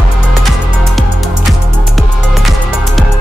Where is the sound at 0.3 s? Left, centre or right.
Centre.